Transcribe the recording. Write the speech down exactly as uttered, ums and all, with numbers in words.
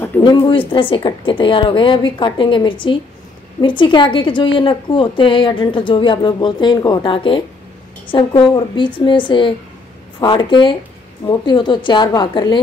नींबू इस तरह से कट के तैयार हो गए हैं। अभी काटेंगे मिर्ची। मिर्ची के आगे के जो ये नक्कू होते हैं या डंठल जो भी आप लोग बोलते हैं, इनको हटा के सबको और बीच में से फाड़ के मोटी हो तो चार भाग कर लें।